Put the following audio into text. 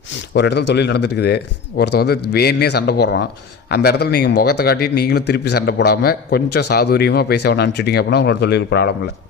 ஒரு இடத்துல தொழில் நடந்துட்டு இருக்குது, ஒருத்தன் வந்து வேணுன்னே சண்டை போடுறான். அந்த இடத்துல நீங்கள் முகத்தை காட்டிட்டு நீங்களும் திருப்பி சண்டை போடாமல் கொஞ்சம் சாதுரியமாக பேச அவனை அனுப்பிச்சிட்டிங்க அப்படின்னா உங்களோட தொழில் ப்ராப்ளம் இல்லை.